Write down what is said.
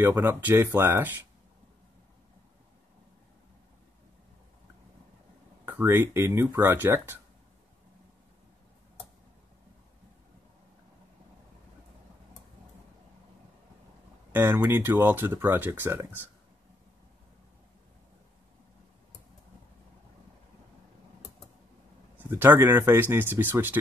We open up JFlash, create a new project, and we need to alter the project settings. So the target interface needs to be switched to